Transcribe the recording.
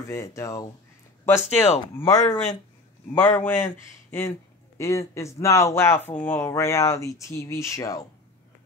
It though. But still, murdering is not allowed for a reality TV show.